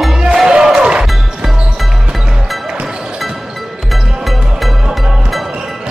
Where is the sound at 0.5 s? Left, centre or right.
Centre.